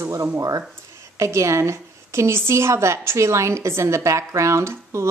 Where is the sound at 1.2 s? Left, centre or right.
Right.